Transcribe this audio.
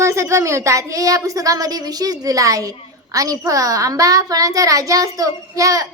जीवनसत्व मिळतात, हे या पुस्तकामध्ये विशेष दिलं आहे. आणि आंबा हा फळांचा राजा असतो. या.